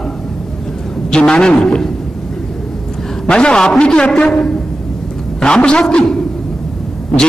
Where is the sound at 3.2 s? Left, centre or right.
Left.